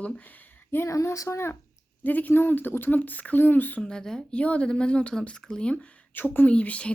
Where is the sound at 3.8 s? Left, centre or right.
Centre.